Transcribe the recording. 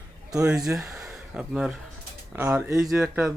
তো এই যে আপনার, আর এই যে একটা।